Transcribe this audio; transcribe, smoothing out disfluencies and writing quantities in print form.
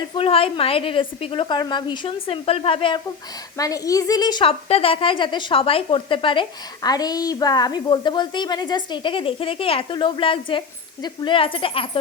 Helpful হয় মায়ের এই রেসিপিগুলো, কারণ মা ভীষণ সিম্পলভাবে আর খুব মানে ইজিলি সবটা দেখায় যাতে সবাই করতে পারে। আর এই আমি বলতে বলতেই মানে জাস্ট এটাকে দেখে দেখে এত লোভ লাগছে যে কুলের আচারটা এত।